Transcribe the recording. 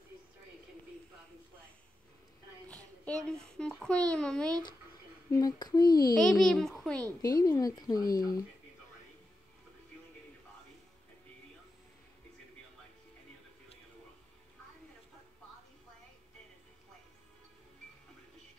It's McQueen, Mommy. McQueen. Baby McQueen. Baby McQueen.